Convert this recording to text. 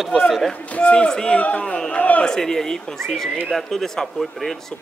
De você, né? Sim, então a parceria aí com o Sidney dá todo esse apoio para ele,